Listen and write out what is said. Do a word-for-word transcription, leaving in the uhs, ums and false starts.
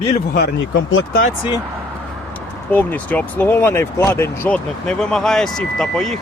В гарній комплектації. Повністю обслугований, вкладень жодних не вимагає, сів та поїхав.